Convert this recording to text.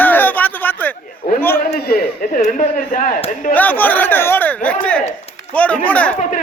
பாத்து பாத்து. ஒண்ணு உடஞ்சிச்சு. எத்தனை? ரெண்டு உடஞ்சிருச்சா? ரெண்டு. போடு, ரெண்டு போடு, போடு போடு.